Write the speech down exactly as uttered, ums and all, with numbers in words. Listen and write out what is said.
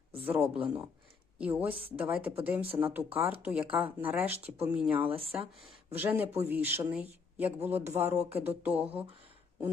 Зроблено. І ось давайте подивимося на ту карту, яка нарешті помінялася, вже не повішений, як було два роки до того.